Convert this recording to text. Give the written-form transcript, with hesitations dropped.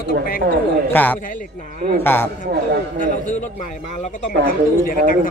ต้องแปลงตู้ ครับ ต้องใช้เหล็กหนา ครับ ทำตู้ถ้าเราซื้อรถใหม่มาเราก็ต้องมาทำตู้เสียตังค์.